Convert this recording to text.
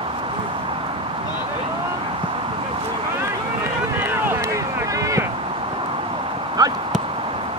Ai.